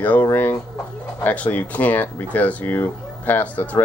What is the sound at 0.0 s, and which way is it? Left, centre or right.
Speech, left.